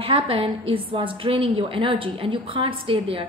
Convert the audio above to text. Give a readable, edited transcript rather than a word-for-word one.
Happened is was draining your energy and you can't stay there.